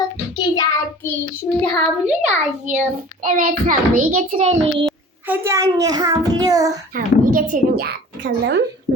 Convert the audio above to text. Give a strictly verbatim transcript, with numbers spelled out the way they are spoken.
Çok güzeldi. Şimdi havlu lazım. Evet, havluyu getirelim. Hadi anne, havlu. Havluyu getirelim, gel bakalım.